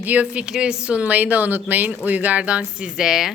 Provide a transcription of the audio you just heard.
Video fikri sunmayı da unutmayın. Uygar'dan size.